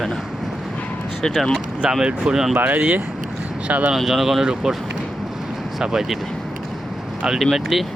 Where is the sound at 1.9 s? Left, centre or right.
Centre.